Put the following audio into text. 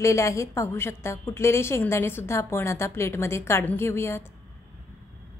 आहेत, पाहू शकता. कुटलेले शेंगदाणे सुद्धा आपण आता प्लेटमध्ये काढून घेऊयात.